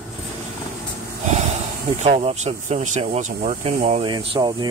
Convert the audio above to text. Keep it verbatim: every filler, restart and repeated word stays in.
They called up, said the thermostat wasn't working while they installed new.